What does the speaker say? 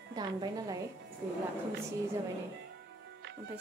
दानबाय नालाय गैला, खोमसि जाबाय नै। ओमफ्राय।